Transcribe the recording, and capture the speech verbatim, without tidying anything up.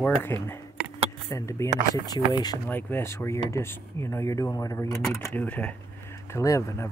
Working than to be in a situation like this where you're just, you know, you're doing whatever you need to do to, to live. And I've